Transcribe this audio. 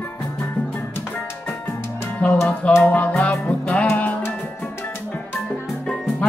Sol a sol a labutar.